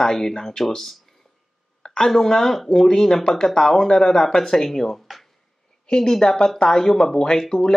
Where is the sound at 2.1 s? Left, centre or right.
Centre.